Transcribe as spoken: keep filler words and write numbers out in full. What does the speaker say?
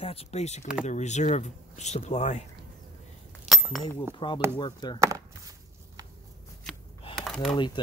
That's basically the reserve supply. And they will probably work their, they'll eat the